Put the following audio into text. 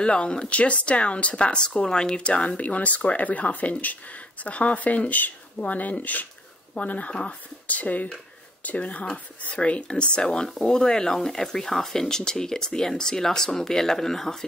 Along just down to that score line you've done, but you want to score it every half inch. So half inch, 1 inch, 1.5, 2, 2.5, 3, and so on, all the way along every half inch until you get to the end. So your last one will be 11.5